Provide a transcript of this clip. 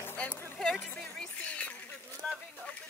And prepare to be received with loving open.